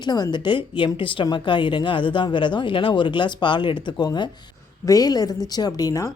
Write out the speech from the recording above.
வீட்டில் வந்துட்டு எம்டி ஸ்டமக்காக இருங்க, அதுதான் விரதம். இல்லைனா ஒரு கிளாஸ் பால் எடுத்துக்கோங்க. வேல் இருந்துச்சு அப்படின்னா.